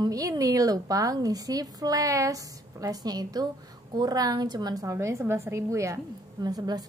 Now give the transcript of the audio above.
Ini lupa ngisi flash. Flashnya itu kurang, cuman saldonya 11.000 ya. Cuman 11.